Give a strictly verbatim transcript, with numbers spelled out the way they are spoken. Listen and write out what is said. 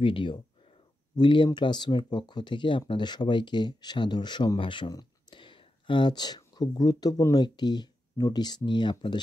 Video. William ক্লাসরুমের পক্ষ থেকে আপনাদের সবাইকে সাদর সম্ভাষণ। আজ খুব গুরুত্বপূর্ণ একটি নোটিশ নিয়ে আপনাদের।